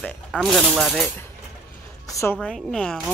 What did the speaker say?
I'm gonna love it. So right now,